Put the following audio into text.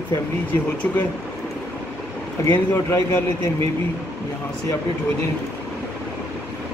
Family ये हो चुका है। अगेन थोड़ा ट्राई कर लेते हैं, मे बी यहाँ से अपडेट हो जाए।